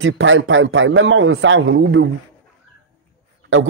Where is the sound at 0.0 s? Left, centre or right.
Right.